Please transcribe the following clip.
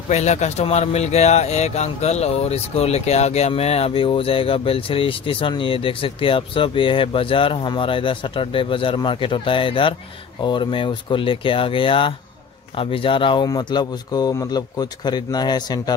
पहला कस्टमर मिल गया एक अंकल, और इसको लेके आ गया मैं। अभी वो जाएगा बेलछरी स्टेशन। ये देख सकते हैं आप सब, ये है बाजार हमारा, इधर सैटरडे बाजार मार्केट होता है इधर। और मैं उसको लेके आ गया, अभी जा रहा हूँ मतलब उसको मतलब कुछ खरीदना है सेंटर।